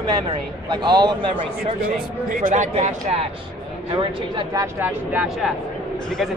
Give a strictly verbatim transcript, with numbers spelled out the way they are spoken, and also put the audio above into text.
Memory, like all of memory, searching for that dash dash. And we're gonna change that dash dash to dash F because